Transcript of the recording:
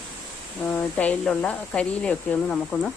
ടൈലിലുള്ള കരിയിലൊക്കെ ഒന്ന് നമുക്കൊന്ന്